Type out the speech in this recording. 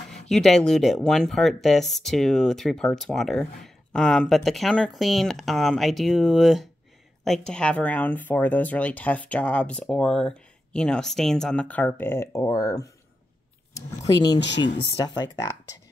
You dilute it, 1 part this to 3 parts water. But the CounterClean, I do like to have around for those really tough jobs or, you know, stains on the carpet or cleaning shoes, stuff like that.